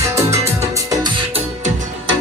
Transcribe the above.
(no speech)